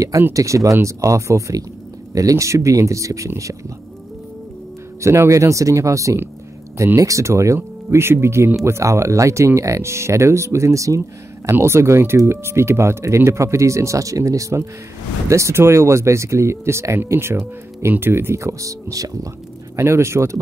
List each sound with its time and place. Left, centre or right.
0.3 s speech: right
5.0 s speech: right
11.5 s speech: right
19.7 s speech: right